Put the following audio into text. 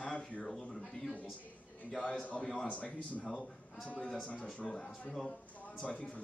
Have here a little bit of beetles. And guys, I'll be honest, I could use some help. I'm somebody that sometimes I struggle to ask for help. And so I think for